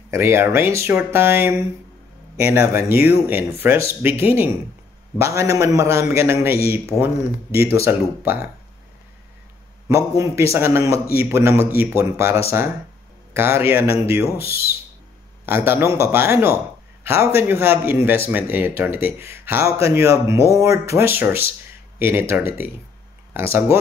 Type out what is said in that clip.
Rearrange your time and have a new and fresh beginning. Baka naman marami ka nang naipon dito sa lupa. Mag-umpisa ka nang mag-ipon na mag-ipon para sa kaharian ng Diyos. Ang tanong, papaano? How can you have investment in eternity? How can you have more treasures in eternity? Ang sagot,